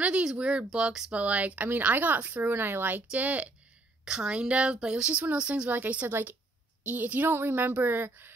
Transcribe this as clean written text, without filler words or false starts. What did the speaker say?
One of these weird books, but like, I mean, I got through and I liked it, kind of, but it was just one of those things where, like I said, like, if you don't remember